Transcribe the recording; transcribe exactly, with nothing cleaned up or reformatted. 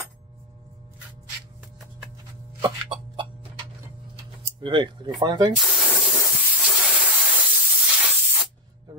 What do you think? I can find things?